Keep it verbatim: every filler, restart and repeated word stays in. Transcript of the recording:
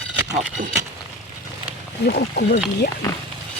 Ini kuku bagi ya.